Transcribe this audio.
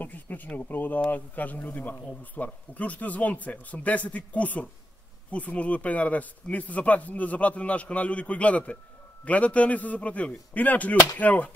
Hoću ispričati, nego prvo da kažem ljudima ovu stvar. Uključite zvonce, 80 i kusur. Kusur može da bude 5 dinara 10. Niste zapratili naš kanal, ljudi koji gledate. Gledate, a niste zapratili. Inače, ljudi, evo,